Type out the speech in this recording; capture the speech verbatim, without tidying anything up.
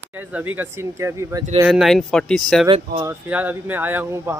अभी का सीन क्या, अभी बज रहे हैं nine forty seven और फिलहाल अभी मैं आया हूँ बाहर।